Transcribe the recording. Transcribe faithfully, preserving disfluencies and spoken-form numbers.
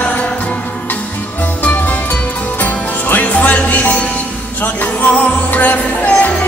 Soy feliz, soy un hombre feliz.